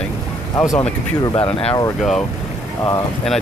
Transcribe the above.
I was on the computer about an hour ago, and I